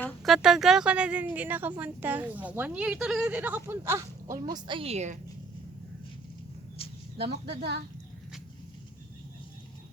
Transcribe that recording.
Katagal ko na din hindi nakapunta. Oo, one year talaga din nakapunta. Ah, almost a year. Lamok dada.